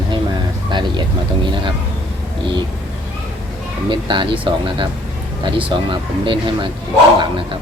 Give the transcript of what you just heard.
ให้มารายละเอียดมาตรงนี้นะครับ อีก ผมเล่นตาที่2นะครับ ตาที่2มาผมเล่นให้มาข้างหลังนะครับ